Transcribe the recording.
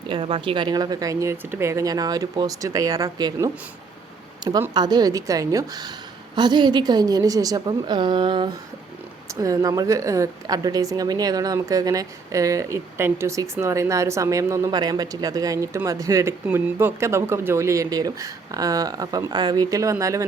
ബാക്കി കാര്യങ്ങളൊക്കെ കഴിഞ്ഞ് വെച്ചിട്ട് വേഗം ഞാൻ ആ ഒരു പോസ്റ്റ് തയ്യാറാക്കിയായിരുന്നു. അപ്പം അത് എഴുതി കഴിഞ്ഞു. അത് എഴുതി കഴിഞ്ഞതിന് ശേഷം അപ്പം നമുക്ക് അഡ്വർടൈസിങ് കമ്പനി ആയതുകൊണ്ട് നമുക്ക് ഇങ്ങനെ ഈ 10 to 6 എന്ന് പറയുന്ന ആ ഒരു സമയം എന്നൊന്നും പറയാൻ പറ്റില്ല. അത് കഴിഞ്ഞിട്ടും അതിനിടയ്ക്ക് മുൻപൊക്കെ നമുക്ക് ജോലി ചെയ്യേണ്ടി വരും. അപ്പം വീട്ടിൽ വന്നാലും.